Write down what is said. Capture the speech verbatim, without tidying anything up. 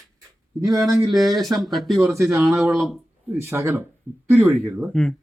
ഇനി വേണമെങ്കിൽ ലേശം കട്ടി കുറച്ച് ചാണകവെള്ളം ശകലം, ഒത്തിരി ഒഴിക്കരുത്. ഉം.